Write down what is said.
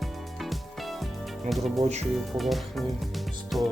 над робочою поверхнею. 100.